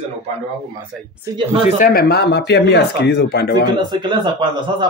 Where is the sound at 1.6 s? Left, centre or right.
Left.